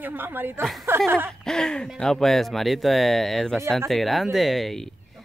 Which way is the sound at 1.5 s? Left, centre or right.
Centre.